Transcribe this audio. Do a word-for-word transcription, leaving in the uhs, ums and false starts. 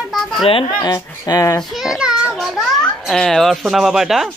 Friend, হ্যাঁ, ওর সোনা বাবাটা।